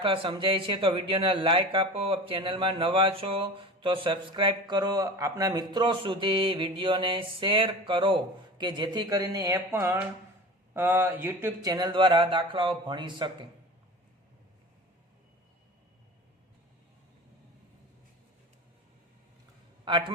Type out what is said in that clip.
સમજાય છે તો વિડીયોને લાઇક આપો, ચેનલમાં નવા છો તો સબસ્ક્રાઈબ કરો, આપના મિત્રો સુધી વિડીયોને શેર કરો કે જેથી કરીને એ પણ યુટ્યુબ ચેનલ દ્વારા દાખલાઓ ભણી શકે. આઠમા.